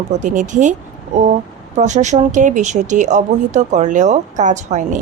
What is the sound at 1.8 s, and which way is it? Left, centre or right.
Speech, right.